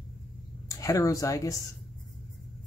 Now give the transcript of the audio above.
Heterozygous.